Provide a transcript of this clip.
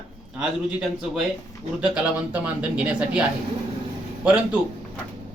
आज रोजी त्यांचं वय वृद्ध कलावंत मानधन घेण्यासाठी आहे, परंतु.